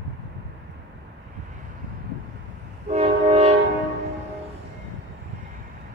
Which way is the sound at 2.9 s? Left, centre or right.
Right.